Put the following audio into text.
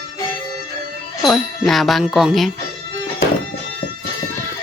โอ้ยหน้าบังกล้องแฮง